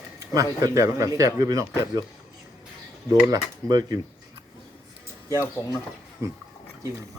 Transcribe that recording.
มาแซ่บๆ นำกัน แซ่บอยู่พี่น้อง แซ่บอยู่ โดนล่ะ บ่ได้กิน แจ่วผงเนาะ จิ้ม